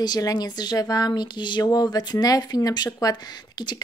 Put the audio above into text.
Zielenie z drzewami, jakiś ziołowe, cynefin na przykład, taki ciekawy.